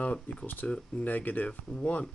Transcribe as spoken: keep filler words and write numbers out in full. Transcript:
Equals to negative one.